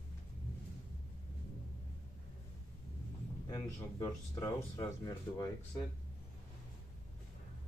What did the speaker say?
Engelbert Strauss, размер 2XL.